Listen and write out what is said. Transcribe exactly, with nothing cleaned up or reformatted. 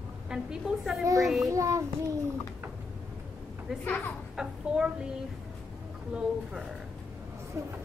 And people celebrate. This is a four-leaf clover.